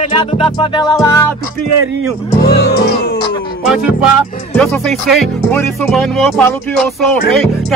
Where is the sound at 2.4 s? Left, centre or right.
Left.